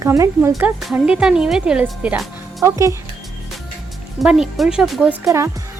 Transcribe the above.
Comment ಮೂಲಕ ಖಂಡಿತ ನೀವೇ ತಿಳಿಸ್ತೀರಾ. ಓಕೆ, ಬನ್ನಿ ಉಳ್ಶೊಪ್ಗೋಸ್ಕರ.